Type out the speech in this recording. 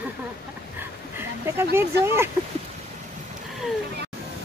Naka-video yan.